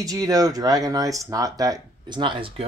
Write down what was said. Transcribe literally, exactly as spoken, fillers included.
Vegito, Dragonite's not that, it's not as good.